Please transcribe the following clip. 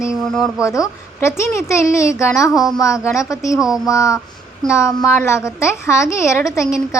ನೀವು ನೋಡ್ಬೋದು. ಪ್ರತಿನಿತ್ಯ ಇಲ್ಲಿ ಗಣಹೋಮ, ಗಣಪತಿ ಹೋಮ ಮಾಡಲಾಗುತ್ತೆ. ಹಾಗೆ ಎರಡು ತೆಂಗಿನಕಾಯಿ.